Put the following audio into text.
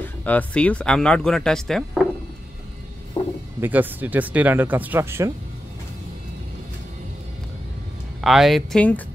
seals. I'm not going to touch them because it is still under construction. I think